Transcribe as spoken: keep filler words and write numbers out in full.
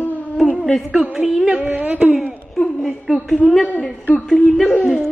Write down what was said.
Boom, let's go clean up. Boom, boom, let's go clean up. Let's go clean up. Let's